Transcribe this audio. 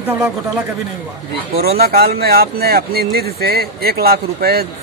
इतना बड़ा घोटाला कभी नहीं हुआ। जी, कोरोना काल में आपने अपनी निधि से 1 लाख रुपए।